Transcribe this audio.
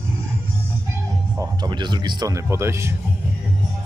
O, trzeba będzie z drugiej strony podejść.